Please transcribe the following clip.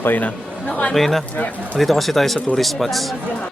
Okay na. Okay na. Nandito kasi tayo sa tourist spots.